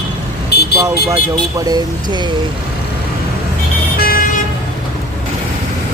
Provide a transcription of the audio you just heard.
ઊભા ઊભા જવું પડે એમ છે.